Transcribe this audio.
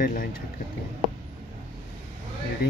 Line check करते हैं। Reading.